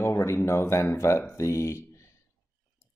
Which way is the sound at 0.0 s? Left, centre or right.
Left.